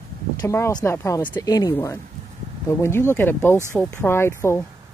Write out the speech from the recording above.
Tomorrow's not promised to anyone. But when you look at a boastful, prideful,